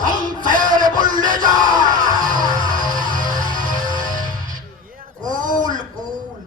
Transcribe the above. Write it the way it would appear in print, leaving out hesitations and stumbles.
ধ্বংসের বুলডোজার। কুল কুল।